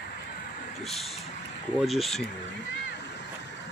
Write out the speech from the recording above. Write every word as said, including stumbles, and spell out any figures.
Just gorgeous scenery.